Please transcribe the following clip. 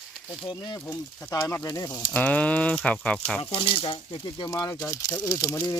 ผมนี่ผมสไตล์มัดแบบนี้ผม เออครับครับครับ บางคนนี่จะเกี่ยวมาแล้วจะอื้อตัวมานี่